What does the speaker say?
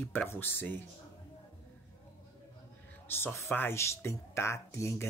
Pra você. Só faz tentar te enganar.